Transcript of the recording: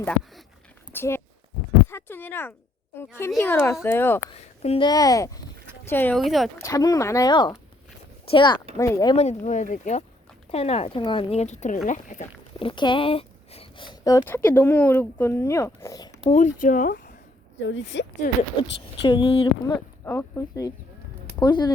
제 사촌이랑 캠핑하러 왔어요. 근데 제가 여기서 잡은 게 많아요. 제가 먼저 얘 먼저 보여드릴게요. 태연아, 잠깐 이거 좀 들을래? 이렇게 이거 찾기 너무 어렵거든요. 어디죠? 어디지? 저 여기를 보면 볼 수도.